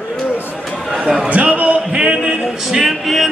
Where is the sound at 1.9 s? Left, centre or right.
Centre.